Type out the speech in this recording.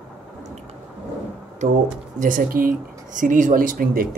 तो जैसा कि सीरीज़ वाली स्प्रिंग देखते